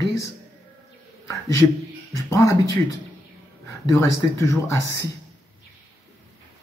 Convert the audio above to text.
L'église, je prends l'habitude de rester toujours assis.